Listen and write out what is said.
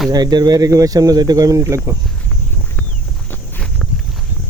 হাইডার বাইরে কি ভাই সামনে যাইতে কয় মিনিট লাগবে?